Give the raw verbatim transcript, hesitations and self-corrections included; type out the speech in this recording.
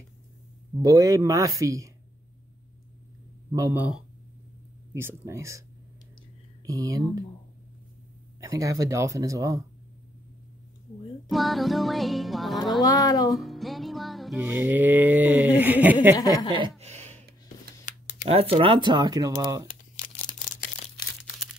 Boy Mafi. Momo. These look nice. And Momo. I think I have a dolphin as well. Waddled away, waddle, waddle. Yeah. That's what I'm talking about.